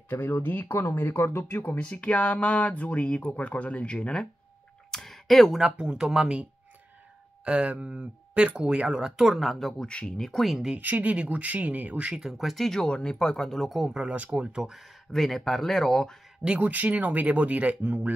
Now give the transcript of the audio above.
Ve lo dico, non mi ricordo più come si chiama, Zurigo, qualcosa del genere. E una appunto Mamì. Per cui, allora, tornando a Guccini, quindi CD di Guccini uscito in questi giorni, poi quando lo compro e lo ascolto ve ne parlerò. Di Guccini non vi devo dire nulla.